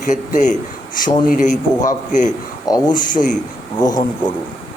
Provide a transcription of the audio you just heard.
ক্ষেত্রে শনির এই প্রভাবকে অবশ্যই গ্রহণ করুন।